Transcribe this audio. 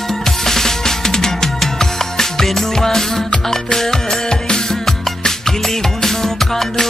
දෙනුවන් අතරින් ගිලිහුණු කඳු.